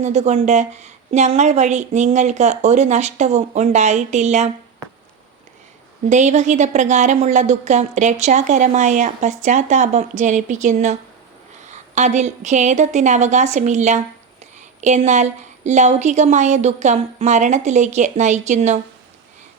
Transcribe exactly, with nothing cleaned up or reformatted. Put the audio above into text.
കൊണ്ട് ഞങ്ങൾ വഴി നിങ്ങൾക്ക് ഒരു നഷ്ടവും ഉണ്ടായിട്ടില്ല. ദൈവഹിതപ്രകാരമുള്ള ദുഃഖം രക്ഷാകരമായ പശ്ചാത്താപം ജനിപ്പിക്കുന്നു. അതിൽ ഖേദത്തിനവകാശമില്ല. എന്നാൽ ലൗകികമായ ദുഃഖം മരണത്തിലേക്ക് നയിക്കുന്നു.